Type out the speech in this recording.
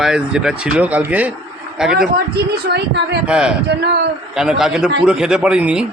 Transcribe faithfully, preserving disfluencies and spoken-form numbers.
যেটা ছিল কালকে, কালকে তো ওর জিনিস ওই খাবে, হ্যাঁ। এই জন্য। কেন কালকে তো পুরো খেতে পারিনি।